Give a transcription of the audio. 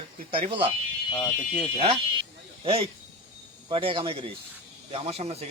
তুই তারি বলা? হ্যাঁ, তো কি হয়েছে? হ্যাঁ, এই কয় টাকা কামাই করিস তুই আমার সামনে?